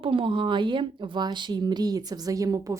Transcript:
Допомагає вашій мрії. Це взаємопов'язано.